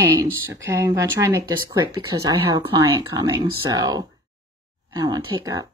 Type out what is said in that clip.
Okay, I'm going to try and make this quick because I have a client coming, so I don't want to take up.